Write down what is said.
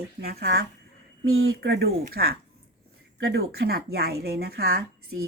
นะคะ มีกระดูกค่ะ กระดูกขนาดใหญ่เลยนะคะ สี